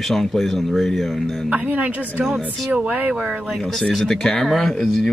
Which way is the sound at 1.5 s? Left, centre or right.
Right.